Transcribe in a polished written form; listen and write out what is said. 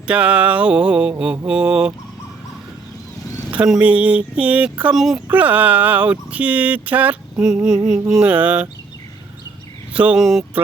เจ้า ท่านมีคำกล่าวชี้ชัด ทรงต